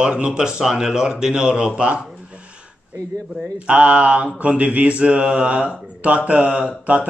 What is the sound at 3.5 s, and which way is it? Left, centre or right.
Mantra, right.